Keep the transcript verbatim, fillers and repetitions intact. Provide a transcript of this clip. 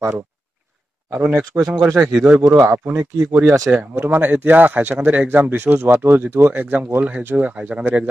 পাৰোঁ। আৰু next question কৰিছে হৃদয় বড়ো, আপুনি কি কৰি আছে? বৰ্তমান এতিয়া higher secondary exam দিছোঁ, যোৱাটো যিটো এক্সাম গ'ল সেইটো higher secondary exam.